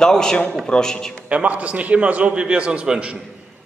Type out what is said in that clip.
Dał się uprosić. Er macht es nicht immer so, wie wir es uns wünschen.